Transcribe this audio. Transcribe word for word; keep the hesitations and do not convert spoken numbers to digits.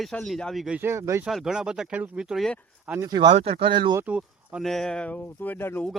ગઈ સાલની જ આવી ગઈ છે. ગઈ સાલ ઘણા બધા ખેડૂત મિત્રોએ આનાથી વાવેતર કરેલું હતું અને તુવેર દાળનો ઉગાવ.